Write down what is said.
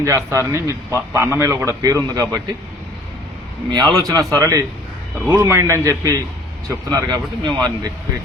చేస్తారని మీకు అన్నమయ్యలో కూడా పేరుంది కాబట్టి మీ ఆలోచన సరళి రూల్ మైండ్ అని చెప్పి చెప్తున్నారు కాబట్టి మేము వారిని.